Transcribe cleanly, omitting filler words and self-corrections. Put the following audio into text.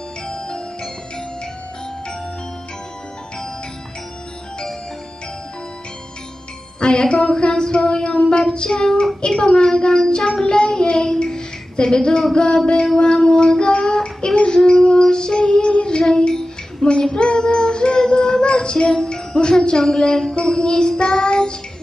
A ja kocham swoją babcię i pomagam ciągle jej. Chcę, by długo była młoda i żyło się jej lżej. Bo nieprawda, że to babcie muszą ciągle w kuchni stać.